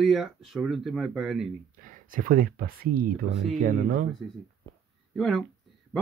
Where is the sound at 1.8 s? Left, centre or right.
Right.